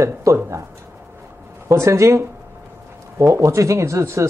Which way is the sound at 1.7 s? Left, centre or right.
Right.